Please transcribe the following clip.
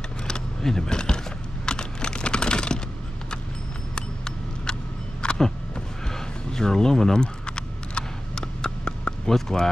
Wait a minute. Huh. Those are aluminum with glass.